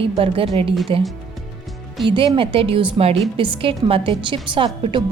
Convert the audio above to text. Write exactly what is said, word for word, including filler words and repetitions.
Burger ready ಇದೆ. ಇದೇ method use ಮಾಡಿ ಬಿಸ್ಕೆಟ್ ಮತ್ತು ಚಿಪ್ಸ್ ಹಾಕ್ಬಿಟ್ಟು.